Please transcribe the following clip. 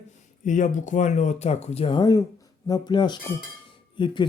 І я буквально отак вдягаю на пляшку і під.